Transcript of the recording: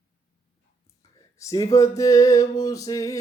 శివదేవు.